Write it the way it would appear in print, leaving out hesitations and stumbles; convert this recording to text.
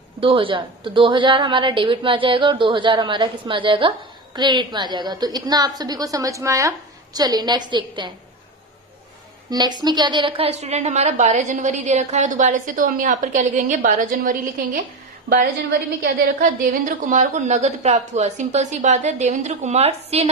2000। तो 2000 हमारा डेबिट में आ जाएगा और 2000 हमारा किस में आ जाएगा, क्रेडिट में आ जाएगा। तो इतना आप सभी को समझ में आया। चलिए नेक्स्ट देखते हैं। नेक्स्ट में क्या दे रखा है स्टूडेंट, हमारा 12 जनवरी दे रखा है दोबारा से, तो हम यहाँ पर क्या लिखेंगे, 12 जनवरी लिखेंगे। 12 जनवरी में क्या दे रखा है, देवेंद्र कुमार को नगद प्राप्त हुआ। सिंपल सी बात है, देवेंद्र कुमार से।